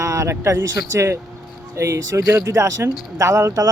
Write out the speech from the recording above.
আর একটা জিনিস হচ্ছে, এই সৌদি আরব যদি আসেন, দালাল টালাল।